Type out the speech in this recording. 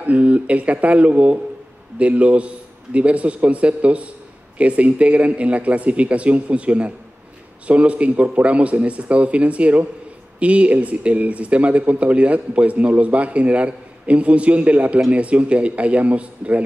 El catálogo de los diversos conceptos que se integran en la clasificación funcional son los que incorporamos en este estado financiero y el sistema de contabilidad pues nos los va a generar en función de la planeación que hayamos realizado.